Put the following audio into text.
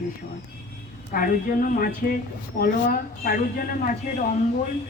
হয়। কারোর জন্য মাছের পলোয়া, কারোর জন্য মাছের অম্বল।